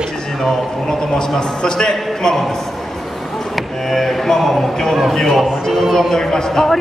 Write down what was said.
知事の小野と申します。そしてくまモンです。くまモンも今日の日を待ち望んでおりました。